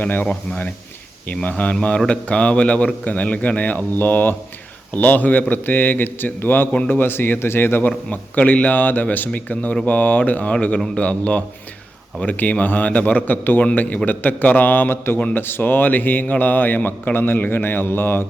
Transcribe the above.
റഹ്മാനെ. ഈ മഹാന്മാരുടെ കാവൽ അവർക്ക് നൽകണേ അല്ലാഹ്. അള്ളാഹുവെ, പ്രത്യേകിച്ച് ദുആ കൊണ്ട് വസിയത്ത് ചെയ്തവർ, മക്കളില്ലാതെ വിഷമിക്കുന്ന ഒരുപാട് ആളുകളുണ്ട് അല്ലാഹ്. അവർക്ക് ഈ മഹാന്റെ ബർക്കത്ത് കൊണ്ട്, ഇവിടുത്തെ കറാമത്ത് കൊണ്ട് സ്വാലിഹീങ്ങളായ മക്കളെ നൽകണേ അല്ലാഹ്.